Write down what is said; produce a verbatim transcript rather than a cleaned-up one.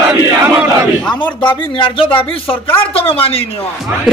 ଆମର ଦାବି ନ୍ୟାଯ୍ୟ ଦାବି, ସରକାର ତମେ ମାନି ନିଅ।